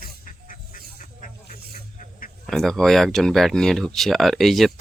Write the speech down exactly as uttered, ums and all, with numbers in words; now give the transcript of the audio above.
এই দেখো, ওই একজন ব্যাট নিয়ে ঢুকছে। আর এই যে।